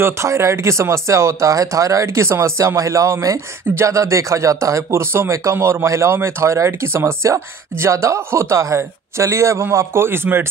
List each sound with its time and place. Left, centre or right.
0.0 s speech: right